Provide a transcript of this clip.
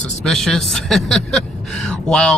Suspicious. While